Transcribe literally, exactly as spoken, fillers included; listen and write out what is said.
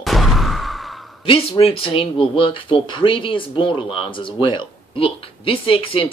This routine will work for previous borderlines as well. Look, this X M